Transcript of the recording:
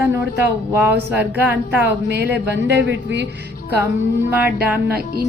ನೋಡ್ತಾ ವಾವ್, ಸ್ವರ್ಗ ಅಂತ ಮೇಲೆ ಬಂದೇ ಬಿಟ್ವಿ ಕಣ್ವ ಡ್ಯಾಮ್ನ.